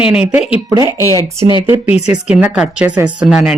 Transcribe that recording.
నేనైతే ఇప్పుడే ఈ ఎగ్స్ అయితే పీసెస్ కింద కట్ చేసేస్తున్నానండి.